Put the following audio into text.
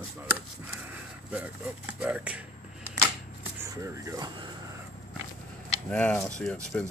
That's not it. Back, up, back. There we go. Now, see how it spins.